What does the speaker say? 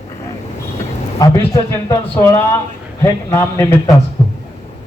अभिष्ट चिंतन सोहळा हे एक नामनिमित्त असतो.